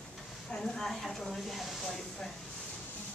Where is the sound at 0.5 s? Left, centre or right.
Centre.